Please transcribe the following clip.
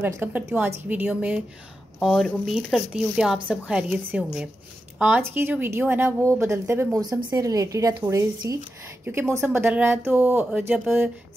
Welcome करती हूँ आज की वीडियो में और उम्मीद करती हूँ कि आप सब खैरियत से होंगे। आज की जो वीडियो है ना वो बदलते हुए मौसम से रिलेटेड है थोड़ी सी, क्योंकि मौसम बदल रहा है तो जब।